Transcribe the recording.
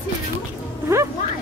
2, 1.